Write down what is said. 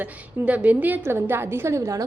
இந்த வெந்தயத்தில் வந்து அதிக அளவிலான